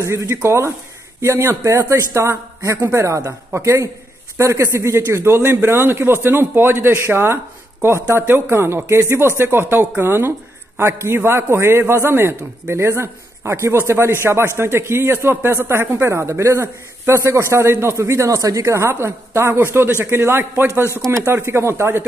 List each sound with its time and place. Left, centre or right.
0.0 s speech: right